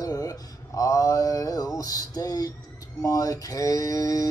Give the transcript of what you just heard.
I'll state my case.